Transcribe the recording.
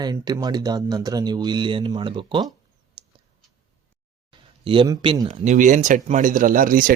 Entry ಮಾಡಿದಾದ ನಂತರ ನೀವು ಇಲ್ಲಿ ಏನು ಮಾಡಬೇಕು? MPIN ನೀವು ಏನು ಸೆಟ್ ಮಾಡಿದ್ರಲ್ಲ, ರೀಸೆಟ್.